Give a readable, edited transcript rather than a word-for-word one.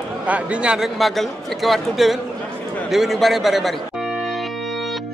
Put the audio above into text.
Ah, di ñaan rek màggal fekkewaat ko déwén, déwén yu bare bare bari.